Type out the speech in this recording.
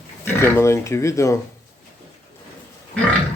Таке маленьке відео.